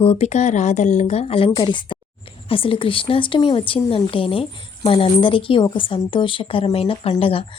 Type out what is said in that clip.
గోపికా రాధలుగా అలంకరిస్తారు. అసలు కృష్ణాష్టమి వచ్చిందంటేనే మనందరికీ ఒక సంతోషకరమైన పండగ.